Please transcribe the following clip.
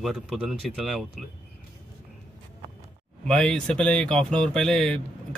పొద్దున్న నుంచి ఇట్లనే అవుతుంది. भाई, इससे पहले एक half an hour पहले।